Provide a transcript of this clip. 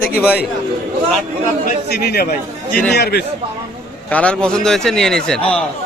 কি ভাই? চিনি না ভাই, চিনি আর বেশি। কালার পছন্দ হয়েছে, নিয়ে নিয়েছেন। হ্যাঁ।